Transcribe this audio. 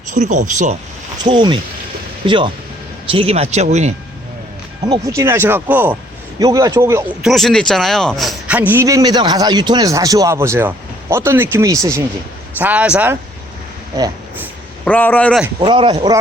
소리가 없어. 소음이. 그죠? 제 얘기 맞죠, 고객님? 한번 후진하셔갖고 여기가 저기 들어오신 데 있잖아요. 한 200m 가서 유턴해서 다시 와보세요. 어떤 느낌이 있으신지. 살살. 예. 오라, 오라, 오라, 오라, 오라, 오라.